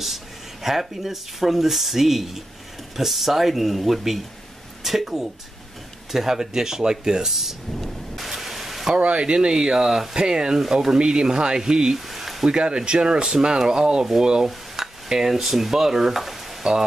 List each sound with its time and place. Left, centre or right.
0.0 s speech: centre
8.2 s vehicle: centre
8.9 s speech: right
10.6 s speech: centre
10.9 s speech: centre
12.1 s a sound: centre
12.4 s speech: right
14.4 s stir: centre
16.6 s speech: centre